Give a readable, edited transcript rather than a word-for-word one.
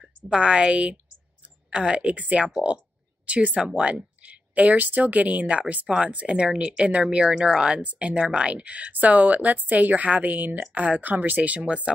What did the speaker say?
by example to someone, they are still getting that response in their mirror neurons in their mind. So let's say you're having a conversation with someone.